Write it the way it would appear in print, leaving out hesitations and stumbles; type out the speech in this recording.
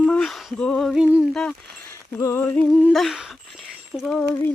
Govinda Govinda Govinda.